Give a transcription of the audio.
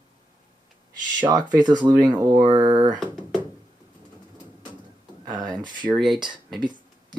Shock, Faithless Looting, or Infuriate. Maybe.